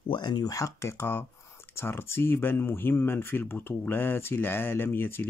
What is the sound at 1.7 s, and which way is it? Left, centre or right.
Speech, left.